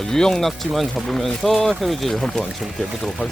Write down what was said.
유형 낙지만 잡으면서 해루질 한번 재밌게 해보도록 하겠습니다.